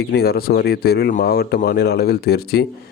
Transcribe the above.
அரசு வாரிய தேர்வில் மாவட்ட மாநில அளவில் தேர்ச்சி.